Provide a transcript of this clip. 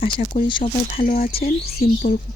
আশা করি সবাই ভালো আছেন। সিম্পল।